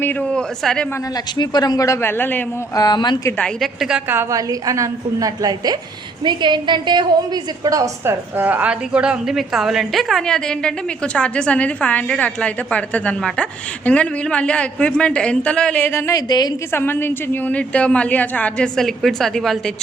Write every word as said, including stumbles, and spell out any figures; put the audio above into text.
మీరు సరే మన లక్ష్మీపురం కూడా వెళ్ళలేము, ఆ, మనకి డైరెక్ట్గా కావాలి అని అనుకున్నట్లయితే మీకు ఏంటంటే హోమ్ విజిట్ కూడా వస్తారు. ఆ, అది కూడా ఉంది మీకు కావాలంటే. కానీ అదేంటంటే మీకు ఛార్జెస్ అనేది ఫైవ్ హండ్రెడ్ అట్లా అయితే పడుతుంది అనమాట. ఎందుకంటే వీళ్ళు మళ్ళీ ఆ ఎక్విప్మెంట్ ఎంతలో లేదన్నా దేనికి సంబంధించిన యూనిట్, మళ్ళీ ఆ ఛార్జెస్, లిక్విడ్స్ అది వాళ్ళు తెచ్చు.